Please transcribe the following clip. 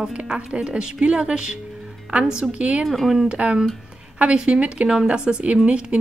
Geachtet, es spielerisch anzugehen und habe ich viel mitgenommen, dass es eben nicht wie